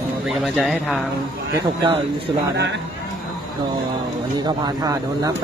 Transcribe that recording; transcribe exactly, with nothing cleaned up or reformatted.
เป็นกำลังใจให้ทางเพชรหกเก้ายูสุราษฎร์นะ ก็วันนี้ก็พาท่าโดนนับ